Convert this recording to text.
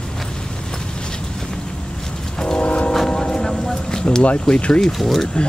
The likely tree for it.